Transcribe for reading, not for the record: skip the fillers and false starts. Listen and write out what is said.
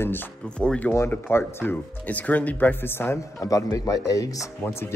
Before we go on to part two. It's currently breakfast time. I'm about to make my eggs once again.